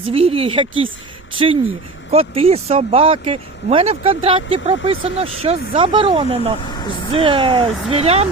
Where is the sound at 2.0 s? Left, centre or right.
Right.